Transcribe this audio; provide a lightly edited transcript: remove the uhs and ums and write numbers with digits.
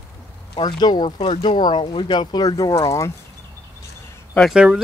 Our door, put our door on. We've got to put our door on. Back there.